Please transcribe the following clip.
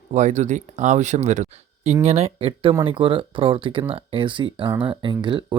വൈദ്യുതി ആവശ്യം വരുന്നു. ഇങ്ങനെ 8 മണിക്കൂർ പ്രവർത്തിക്കുന്ന AC ആണ് എങ്കിൽ.